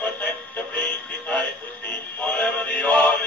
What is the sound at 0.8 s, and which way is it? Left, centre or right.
Music, centre.